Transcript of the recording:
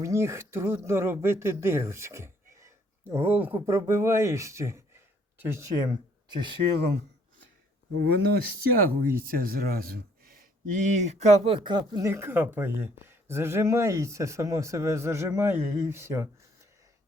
В них трудно робити дирочки. Голку пробиваєш чи чим, чи шилом, воно стягується зразу. І не капає. Зажимається, само себе зажимає і все.